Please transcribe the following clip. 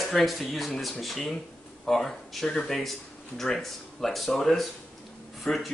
Drinks to use in this machine are sugar-based drinks like sodas, fruit.